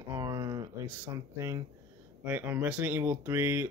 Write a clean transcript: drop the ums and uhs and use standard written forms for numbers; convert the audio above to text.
Or like something like on Resident Evil 3.